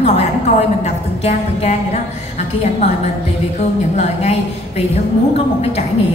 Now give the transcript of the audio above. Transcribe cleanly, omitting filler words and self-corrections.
Ngồi ảnh coi mình đọc từng trang từng trang vậy đó. Khi ảnh mời mình thì Việt Hương nhận lời ngay, vì Hương muốn có một cái trải nghiệm.